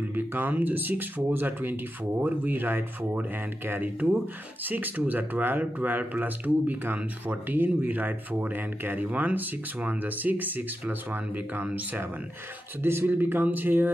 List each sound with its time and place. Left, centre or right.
0.1 s speech: right
12.8 s speech: right